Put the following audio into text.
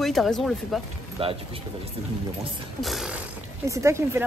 Oui, t'as raison, on le fait pas. Bah, du coup, je préfère rester dans l'ignorance. Mais c'est toi qui me fais la.